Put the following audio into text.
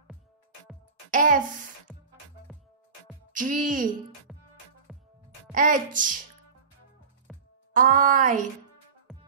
F, G, H, I.